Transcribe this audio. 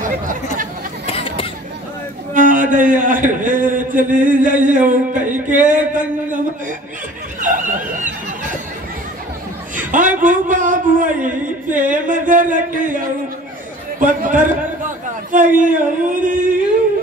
दैया रे, चली जाइयो कई के संग में। आय बाबू आई प्रेम से रखियो, पत्थर लगियो।